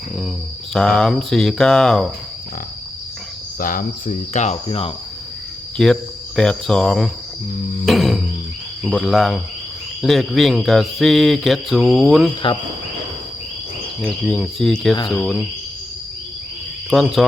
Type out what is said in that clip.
349 349 พี่น้อง 782 บนล่าง เลขวิ่งกับ 470 ครับ เลขวิ่ง 470 ส่วน